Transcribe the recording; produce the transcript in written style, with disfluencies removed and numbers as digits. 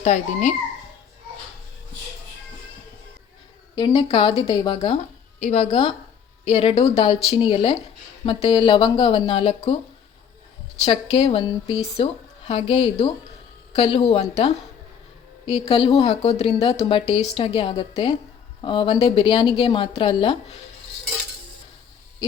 ಇದ್ದೀನಿ. ಎಣ್ಣೆ ಕಾದಿದೆ ಇವಾಗ. 2 ದಾಲ್ಚಿನ್ನಿ ಎಲೆ ಮತ್ತು ಲವಂಗ ಒಂದು 4, ಚಕ್ಕೆ ಒಂದು ಪೀಸು, ಹಾಗೆ ಇದು ಕಲ್ಲು ಹೂವು ಅಂತ. ಈ ಕಲ್ಲು ಹೂ ಹಾಕೋದ್ರಿಂದ ತುಂಬ ಟೇಸ್ಟಾಗಿ ಆಗುತ್ತೆ. ಒಂದೇ ಬಿರಿಯಾನಿಗೆ ಮಾತ್ರ ಅಲ್ಲ.